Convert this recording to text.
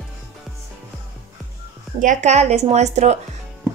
Y acá les muestro.